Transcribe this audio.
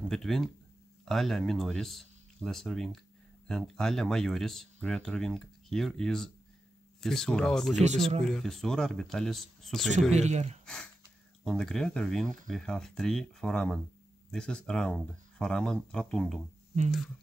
Between ala minoris, lesser wing, and ala majoris, greater wing, here is fissura orbitalis superior. Fissura orbitalis superior. Superior. On the greater wing we have three foramen. This is round, foramen rotundum.